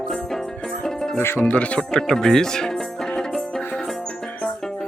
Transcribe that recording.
সুন্দর ছোট্ট একটা ব্রিজ।